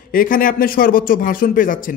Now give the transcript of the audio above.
এখানে আপনি সর্বোচ্চ ভার্সন পেয়ে যাচ্ছেন।